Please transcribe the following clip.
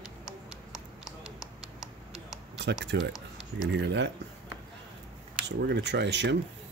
Click to it. You can hear that. So we're going to try a shim.